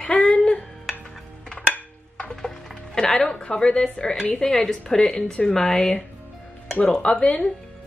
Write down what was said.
Pen. And I don't cover this or anything. I just put it into my little oven.